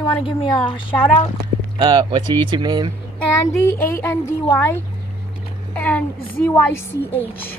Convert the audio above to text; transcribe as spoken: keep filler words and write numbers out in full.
You want to give me a shout out? Uh, what's your YouTube name? Andy, A N D Y, and Z Y C H.